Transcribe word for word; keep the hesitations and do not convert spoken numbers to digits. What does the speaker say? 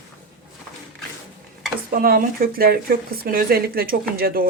Ispanağımın kökler, kök kısmını özellikle çok ince doğradım.